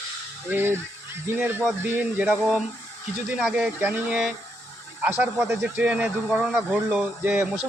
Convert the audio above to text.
এ দিনের পর দিন যেরকম কিছুদিন আগে ক্যানিংয়ে আসার পথে যে ট্রেনে দুর্ঘটনা ঘটলো, যে।